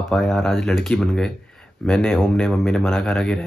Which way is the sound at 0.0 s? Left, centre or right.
Centre.